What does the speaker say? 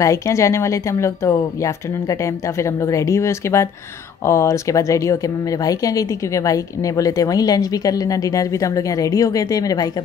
भाई के यहाँ जाने वाले थे हम लोग, तो ये आफ्टरनून का टाइम था। फिर हम लोग रेडी हुए उसके बाद, और उसके बाद रेडी होके मैं मेरे भाई के यहाँ गई थी, क्योंकि भाई ने बोले थे वहीं लंच भी कर लेना, डिनर भी। तो हम लोग यहाँ रेडी हो गए थे। मेरे भाई का।